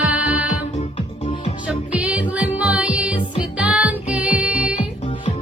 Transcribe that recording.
Щоб квітли мої світанки.